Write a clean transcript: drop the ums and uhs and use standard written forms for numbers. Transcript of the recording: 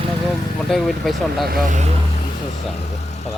നമുക്ക് മുട്ടയൊക്കെ വിറ്റ് പൈസ ഉണ്ടാക്കാവുന്നൊരു ബിസിനസ്സാണിത്.